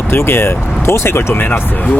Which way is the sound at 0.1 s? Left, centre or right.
Left.